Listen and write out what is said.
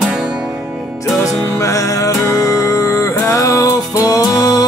It doesn't matter how far.